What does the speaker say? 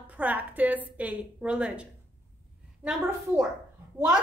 Practice a religion. Number 4, what